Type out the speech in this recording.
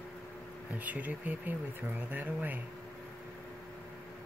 And shoo pee pee, we throw all that away.